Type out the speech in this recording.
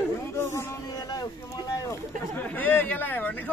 हिउँदो बनाउने यसलाई हो कि मलाई हो? ए यसलाई भनेको।